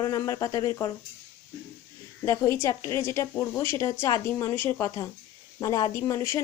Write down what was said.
Number পাতা বের করো। দেখো, এই চ্যাপ্টারে যেটা পড়বো সেটা হচ্ছে আদিম মানুষের কথা, মানে আদিম মানুষের।